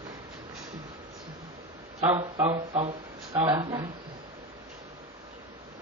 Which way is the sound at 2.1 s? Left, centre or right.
Right.